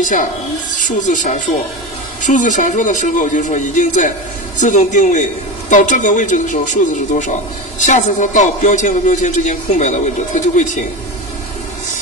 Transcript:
一下，数字闪烁，数字闪烁的时候，就是说已经在自动定位到这个位置的时候，数字是多少？下次它到标签和标签之间空白的位置，它就会停。